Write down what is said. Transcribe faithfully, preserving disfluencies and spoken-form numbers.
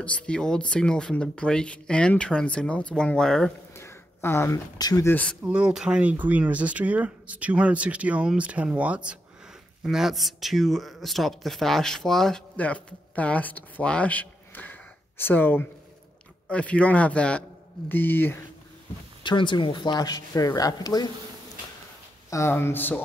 The old signal from the brake and turn signal, it's one wire, um, to this little tiny green resistor here. It's two hundred sixty ohms, ten watts, and that's to stop the fast flash. That fast flash. So if you don't have that, the turn signal will flash very rapidly. Um, so.